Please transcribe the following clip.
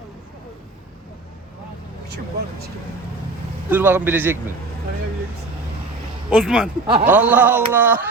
Dur bakın bilecek mi? Osman. Allah Allah.